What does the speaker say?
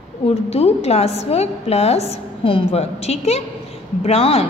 Urdu class work plus homework, ठीक है। Branch.